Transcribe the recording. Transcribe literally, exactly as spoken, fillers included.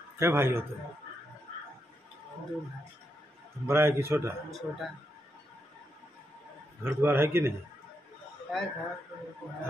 क्या भाई हो तुम? दो भाई। तुम बड़ा है कि छोटा? छोटा। घर द्वार है कि नहीं? है घर।